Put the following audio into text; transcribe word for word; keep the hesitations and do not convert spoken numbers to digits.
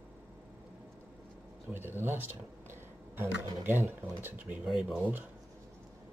So we did it last time. And I'm again going to be very bold.